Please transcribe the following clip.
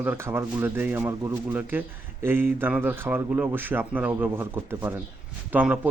খাবারগুলো দেই আমার গরুগুলোকে। এই দানাদার খাবারগুলো অবশ্যই আপনারাও ব্যবহার করতে পারেন। তো আমরা।